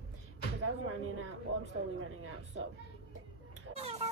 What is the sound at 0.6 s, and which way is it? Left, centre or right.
Speech, right.